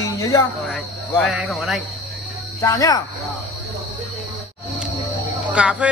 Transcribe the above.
Nhớ chưa? Rồi, em cảm ơn anh. Chào nhá. Cà phê.